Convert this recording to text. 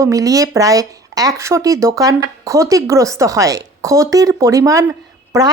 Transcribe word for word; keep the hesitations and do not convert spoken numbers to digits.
মিলিয়ে প্রায় একশোটি দোকান ক্ষতিগ্রস্ত হয়। ক্ষতির পরিমাণ প্রায়।